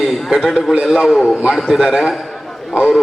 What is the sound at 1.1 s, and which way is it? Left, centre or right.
A man's voice, centre.